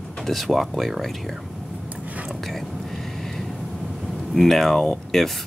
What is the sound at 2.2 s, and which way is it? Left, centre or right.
Speech, centre.